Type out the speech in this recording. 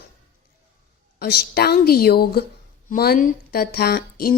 અષ્ટાંગ યોગ મન તથા.